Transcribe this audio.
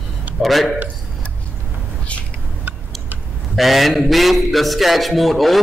Alright, and with the sketch mode